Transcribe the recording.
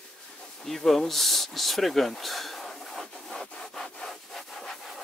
E vamos esfregando.